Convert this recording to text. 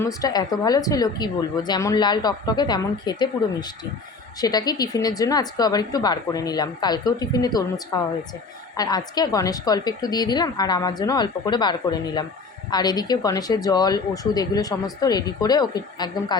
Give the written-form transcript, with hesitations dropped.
তরমুজটা এত ভালো ছিল কি বলবো, যেমন লাল টকটকে তেমন খেতে পুরো মিষ্টি। সেটাকেই টিফিনের জন্য আজকেও আবার একটু বার করে নিলাম। কালকেও টিফিনে তরমুজ খাওয়া হয়েছে, আর আজকে গণেশকে অল্প একটু দিয়ে দিলাম, আর আমার জন্য অল্প করে বার করে নিলাম। আর এদিকে গণেশের জল, ওষুধ এগুলো সমস্ত রেডি করে ওকে একদম।